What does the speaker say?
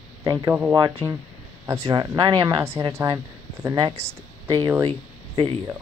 Thank you all for watching. I'll see you at 9 a.m. Mountain Standard Time for the next daily video.